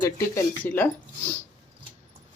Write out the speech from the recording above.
ಗಟ್ಟಿ ಕಲಸಿಲ್ಲ.